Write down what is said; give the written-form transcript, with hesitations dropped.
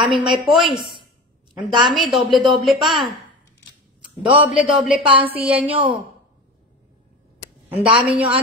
Daming may points. Ang dami, doble-doble pa. Doble-doble pa ang siya nyo. Ang dami nyo.